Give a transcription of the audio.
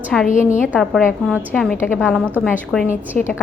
ছাড়িয়ে নিয়ে তারপরে এখন হচ্ছে আমি এটাকে ভালো মতো ম্যাশ করে নিচ্ছি। এটা।